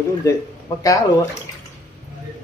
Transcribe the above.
Chú anh chị, bắt cá luôn á.